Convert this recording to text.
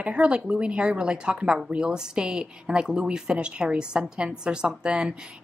I heard like Louis and Harry were like talking about real estate, and like Louis finished Harry's sentence or something.